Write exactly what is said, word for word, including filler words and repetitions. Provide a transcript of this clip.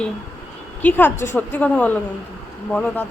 কি খাচ্ছ সত্যি কথা বলো কিন্তু, বলো। দাদা।